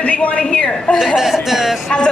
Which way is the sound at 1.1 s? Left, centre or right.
Centre.